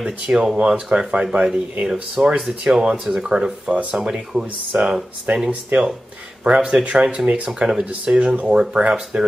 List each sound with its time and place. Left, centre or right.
0.0 s speech: centre
5.3 s speech: right
6.6 s speech: centre
7.4 s speech: centre